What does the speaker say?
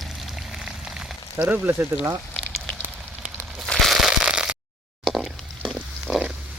கருவேப்பிலை சேர்த்துக்கலாம்.